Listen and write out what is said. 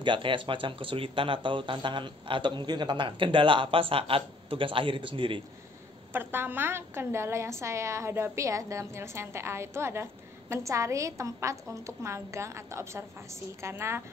Nggak kayak semacam kesulitan atau tantangan atau mungkin tantangan, kendala apa saat tugas akhir itu sendiri? Pertama, kendala yang saya hadapi ya dalam penyelesaian TA itu adalah mencari tempat untuk magang atau observasi, karena